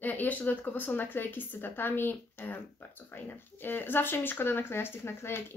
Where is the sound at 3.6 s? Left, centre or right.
Left.